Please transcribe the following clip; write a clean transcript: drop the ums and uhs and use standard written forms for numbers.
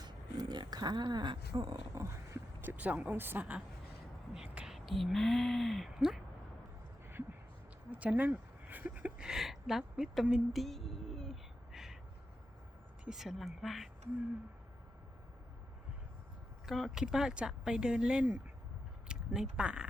เนี่ยค่ะ โอ้12 องศา บรรยากาศดีมากนะ จะนั่ง รับวิตามินดี ที่สวนหลังบ้าน ก็คิดว่าจะไปเดินเล่น ในป่า